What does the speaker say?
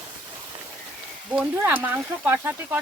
বন্ধুরা, মাংস কষাতে